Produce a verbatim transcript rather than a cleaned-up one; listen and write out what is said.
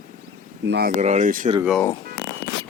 Nagrale Shirgaon.